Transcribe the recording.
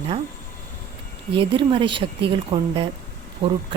எதிர்மறை சக்திகள் கொண்ட பொருட்கள்.